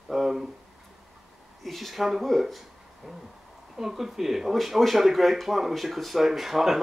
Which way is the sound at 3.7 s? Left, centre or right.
Centre.